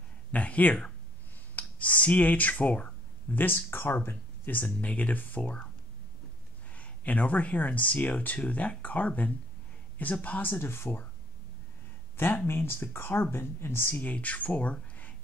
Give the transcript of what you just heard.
Now here, CH4, this carbon is a negative 4. And over here in CO2, that carbon is a positive 4. That means the carbon in CH4